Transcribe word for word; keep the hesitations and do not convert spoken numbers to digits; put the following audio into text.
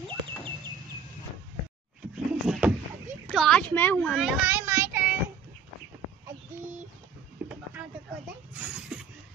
तो आज मैं हूँ। My, my, my turn.